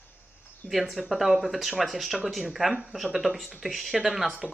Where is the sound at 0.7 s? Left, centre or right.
Centre.